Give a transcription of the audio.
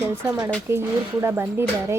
ಕೆಲಸ ಮಾಡೋಕೆ ಇವ್ರು ಕೂಡ ಬಂದಿದ್ದಾರೆ.